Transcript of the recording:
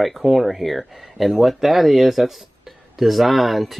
Right corner here. And what that is, that's designed to